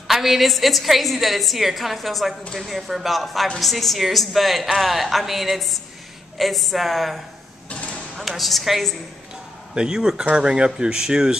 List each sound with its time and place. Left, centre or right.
0.1 s a woman's voice: centre
7.7 s a sound: left
8.2 s a woman's voice: centre
9.8 s speech: centre